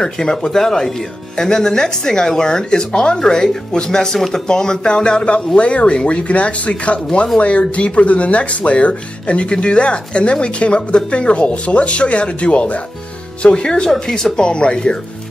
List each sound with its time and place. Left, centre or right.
0.0 s speech: left
5.6 s speech: left
13.4 s speech: left